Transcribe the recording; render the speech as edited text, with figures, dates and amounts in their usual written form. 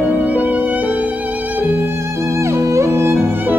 (no speech)